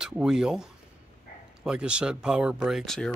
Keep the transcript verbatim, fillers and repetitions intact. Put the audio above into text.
Wheel. Like I said, power brakes, air.